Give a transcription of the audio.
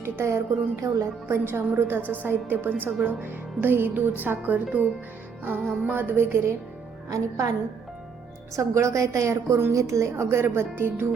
तयार करून ठेवल्यात. पंचामृताचं साहित्य पण सगळं, दही, दूध, साखर, तूप, मध वगैरे आणि पाणी सगळं काही तयार करून घेतलं आहे. अगरबत्ती, धूप.